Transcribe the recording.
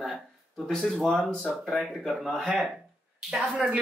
है, तो this is 1 subtract करना है। डेफिनेटली।